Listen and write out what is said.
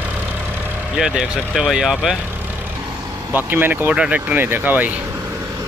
ये देख सकते हो भाई यहाँ पे। बाकी मैंने कुबोटा ट्रैक्टर नहीं देखा भाई।